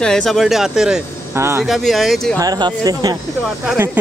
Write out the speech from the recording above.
ऐसा बर्थडे आते रहे। हाँ। किसी का भी आए, हर हफ्ते। तो आता रहे।